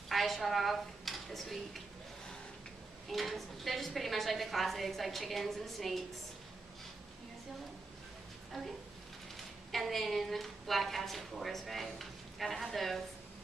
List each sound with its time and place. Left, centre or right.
0.1 s a woman's voice: centre
3.1 s a woman's voice: centre
8.5 s a woman's voice: centre